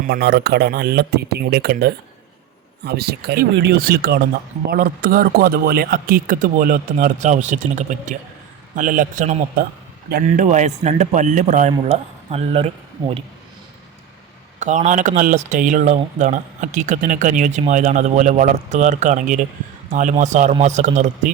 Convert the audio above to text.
മണ്ണാർക്കാടാണ്. നല്ല തീറ്റയും കൂടിയൊക്കെ ഉണ്ട്. ആവശ്യക്കാർ ഈ വീഡിയോസിൽ കാണുന്ന വളർത്തുകാർക്കും അതുപോലെ അക്കീക്കത്ത് പോലത്തെ നേർച്ച ആവശ്യത്തിനൊക്കെ പറ്റിയ നല്ല ലക്ഷണമൊത്ത 2 വയസ്സ് 2 പല്ല് പ്രായമുള്ള നല്ലൊരു മോരി. കാണാനൊക്കെ നല്ല സ്റ്റൈലുള്ള ഇതാണ്. അക്കീക്കത്തിനൊക്കെ അനുയോജ്യമായതാണ്. അതുപോലെ വളർത്തുകാർക്കാണെങ്കിൽ 4 മാസം 6 മാസമൊക്കെ നിർത്തി.